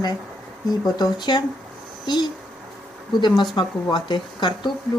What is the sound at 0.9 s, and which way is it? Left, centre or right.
Speech, left.